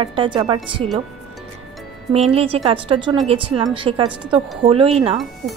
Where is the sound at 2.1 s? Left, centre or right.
Right.